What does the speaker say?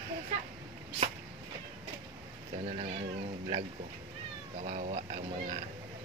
Ito na lang ang vlog ko. Kawawa ang mga